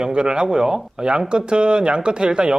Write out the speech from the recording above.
연결을 하고요. 양 끝은 양 끝에 일단